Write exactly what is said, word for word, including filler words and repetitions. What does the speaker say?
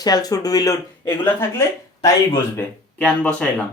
Shall, should, will, would এগুলো থাকলে তাই বসবে। ক্যান বসাইলাম।